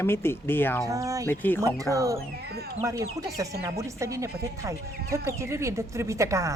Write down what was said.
มิติเดียว ใช่ ในที่ของเรา เหมือนเธอมาเรียนพุทธศาสนา Buddhist Study ในประเทศไทย เธอก็จะได้เรียนตรีปิฎกา